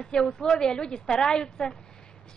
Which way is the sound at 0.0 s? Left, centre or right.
Centre.